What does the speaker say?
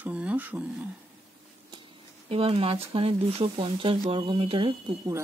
0 0। এবার মাঝখানে 250 বর্গমিটারের পুকুর।